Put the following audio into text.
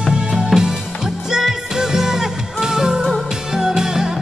어쩔 수가 없더라.